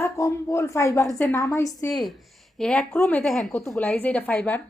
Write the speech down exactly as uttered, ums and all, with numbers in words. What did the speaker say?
কম্বল ফাইবার যে নামাইছে এক রুমে, দেখেন কতগুলা। এই যে এটা ফাইবার।